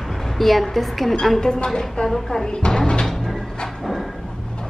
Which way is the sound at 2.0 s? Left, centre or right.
Left.